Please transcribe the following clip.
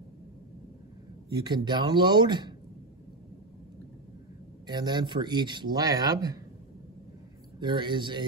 You can download, and then for each lab, there is a